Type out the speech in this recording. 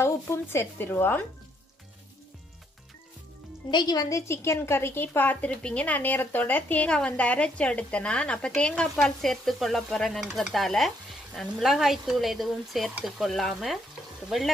உப்பும் சேர்த்துருவோம். இன்றைக்கு வந்து சிக்கன் கறிக்கு பார்த்துருப்பீங்க, நான் நேரத்தோட தேங்காய் வந்து அரைச்சி எடுத்தேன்னா அப்போ தேங்காய் பால் சேர்த்து கொள்ள போகிறேன்ன்றதால நான் மிளகாய் தூள் எதுவும் சேர்த்து கொள்ளாமல் வெள்ளை.